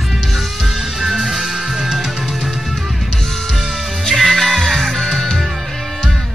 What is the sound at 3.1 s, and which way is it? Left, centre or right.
Music, centre.